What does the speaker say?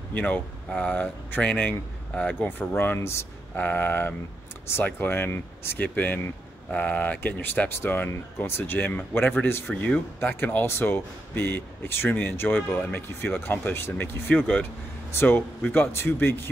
You know, training, going for runs, cycling, skipping, getting your steps done, going to the gym, whatever it is for you, that can also be extremely enjoyable and make you feel accomplished and make you feel good. So we've got two big